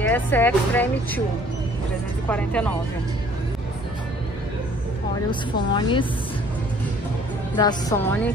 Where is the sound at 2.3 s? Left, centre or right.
Centre.